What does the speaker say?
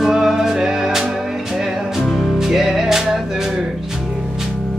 What I have gathered here.